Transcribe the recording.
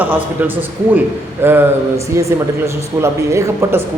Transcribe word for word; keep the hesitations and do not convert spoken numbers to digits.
Hospitals, school, C S I matriculation school, அப்படி ஏகப்பட்ட school.